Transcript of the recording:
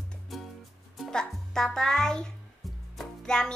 Tatay. Dami.